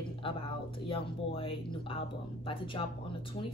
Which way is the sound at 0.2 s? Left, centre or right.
Centre.